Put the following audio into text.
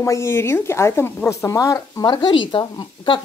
Моей Иринки, а это просто Маргарита. Как?